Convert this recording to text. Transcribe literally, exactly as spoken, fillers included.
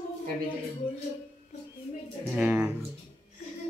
হ্যাঁ।